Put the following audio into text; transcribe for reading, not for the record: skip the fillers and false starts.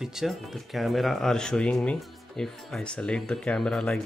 Picture the camera are showing me. If I select the camera like